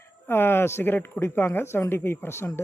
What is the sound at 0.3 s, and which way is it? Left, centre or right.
A man's voice, left.